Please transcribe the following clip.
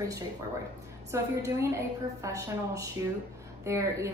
Pretty straightforward. So if you're doing a professional shoot, they're